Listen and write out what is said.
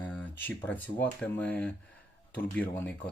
Чи працюватиме турбірований котел.